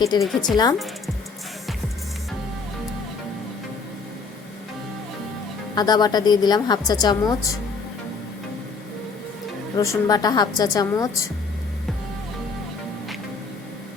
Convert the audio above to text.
কেটে রেখেছিলাম। আদা বাটা দিয়ে দিলাম হাফ চা চামচ, রসুন বাটা হাফ চা চামচ।